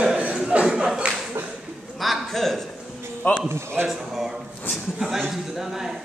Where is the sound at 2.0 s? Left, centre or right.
Centre.